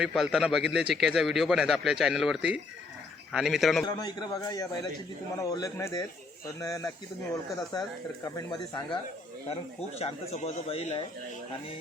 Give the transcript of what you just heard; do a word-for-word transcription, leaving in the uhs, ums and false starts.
मी पलताना बघितले, चिक्क्याचा व्हिडिओ पण आहेत आपल्या चॅनलवरती. आणि मित्रांनो मित्रांनो इकडे बघा, या बैलाची मी तुम्हाला ओळख नाही देत, पण नक्की तुम्ही ओळखत असाल तर कमेंटमध्ये सांगा, कारण खूप शांत स्वभावाचा बैल आहे आणि.